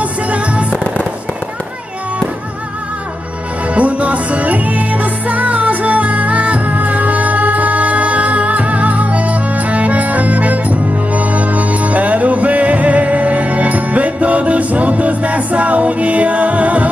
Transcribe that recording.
Se dança o nosso lindo São João. Quero ver todos juntos nessa união.